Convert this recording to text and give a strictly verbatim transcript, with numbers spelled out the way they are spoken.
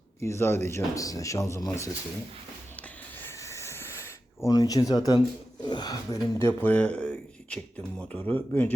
İzah edeceğim size şanzıman sesini. Onun için zaten benim depoya çektim motoru. Bir önce.